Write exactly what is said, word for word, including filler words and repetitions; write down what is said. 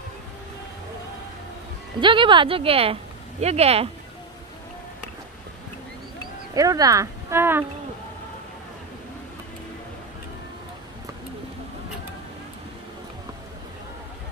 저기 봐, 저기. 여기. 이러다. 아.